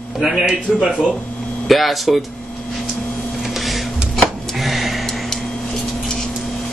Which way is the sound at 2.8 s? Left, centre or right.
Centre.